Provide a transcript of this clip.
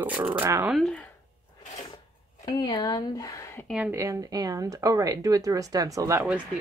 Go around. And, oh right, do it through a stencil. That was the